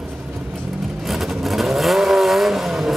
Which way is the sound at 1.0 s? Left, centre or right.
Centre.